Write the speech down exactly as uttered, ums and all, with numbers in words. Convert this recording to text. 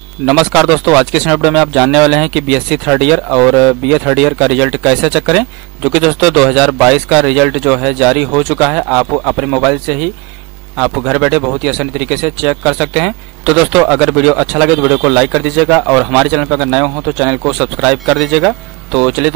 नमस्कार दोस्तों, आज के इस वीडियो में आप जानने वाले हैं कि B S C third year और B A third year का रिजल्ट कैसे चेक करें, जो कि दोस्तों दो हज़ार बाईस का रिजल्ट जो है जारी हो चुका है। आप अपने मोबाइल से ही आप घर बैठे बहुत ही आसानी तरीके से चेक कर सकते हैं। तो दोस्तों अगर वीडियो अच्छा लगे तो वीडियो को लाइक कर दीजिएगा और हमारे चैनल पर अगर नए हो तो चैनल को सब्सक्राइब कर दीजिएगा। तो चलिए।